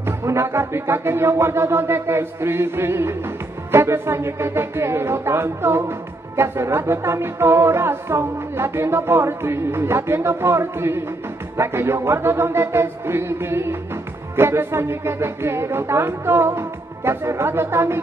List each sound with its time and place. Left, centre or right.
0.0 s speech: right